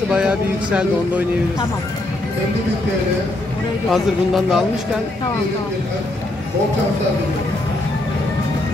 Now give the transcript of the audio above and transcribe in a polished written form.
Bayağı bir yükseldi. Onda oynayabilirsin. Tamam. 50.000 TL. Hazır bundan da almışken. Tamam. Bol şanslar diliyorum.